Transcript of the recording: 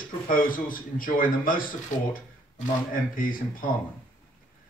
Proposals enjoy the most support among MPs in Parliament?